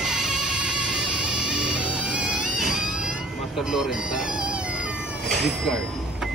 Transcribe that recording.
Master Lawrence, ha? Jeep car.